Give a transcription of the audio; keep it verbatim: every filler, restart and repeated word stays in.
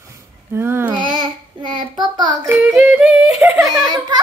うん。ねえ、ねえ、パパが。ねえ、パ